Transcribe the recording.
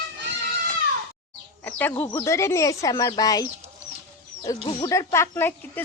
একটা গুগু ধরে নিয়েছে আমার ভাই। ওই গুগুটার পাকনা কিতে।